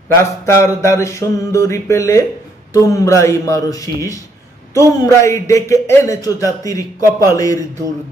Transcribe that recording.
রাস্তার ধারে সুন্দরী পেলে তোমরাই মারো শীষ, তোমরাই ডেকে এনেছো জাতির কপালের।